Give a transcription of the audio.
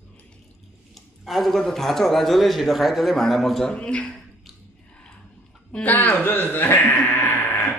आजको त थाहा छ होला, जसले छिटो खायो त्यसले भाँडा मोल्छ। कहाँ हुन्छ?